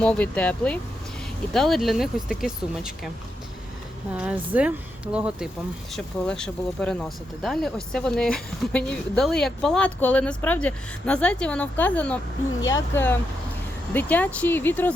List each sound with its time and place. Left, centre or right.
0.0 s speech: centre
4.1 s speech: centre